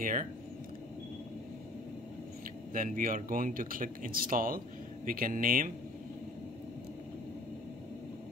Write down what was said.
Here. Then we are going to click install. We can name.